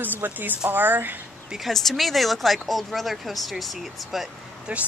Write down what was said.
What these are, because to me they look like old roller coaster seats, but they're